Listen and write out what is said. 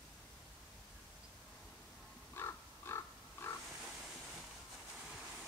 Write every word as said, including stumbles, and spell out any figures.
(no speech)